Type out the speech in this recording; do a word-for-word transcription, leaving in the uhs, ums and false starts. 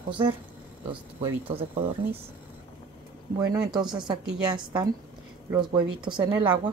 Cocer los huevitos de codorniz. Bueno, entonces aquí ya están los huevitos en el agua.